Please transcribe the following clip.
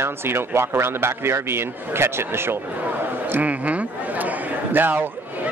So you don't walk around the back of the RV and catch it in the shoulder. Mm-hmm. Now,